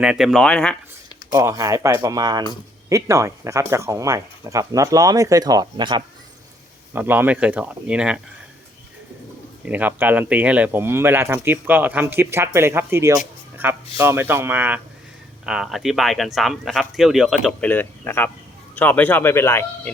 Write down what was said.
แนนเต็ม100นะฮะ ก็หายไปประมาณนิดหน่อยนะครับจากของใหม่นะครับน็อตล้อไม่เคยถอดนะครับ น็อตล้อไม่เคยถอดนี่นะฮะ นี่นะครับการันตีให้เลยผมเวลาทำคลิปก็ทำคลิปชัดไปเลยครับทีเดียวนะครับ ก็ไม่ต้องมา อธิบายกันซ้ำนะครับ เที่ยวเดียวก็จบไปเลยนะครับ ชอบไม่ชอบไม่เป็นไร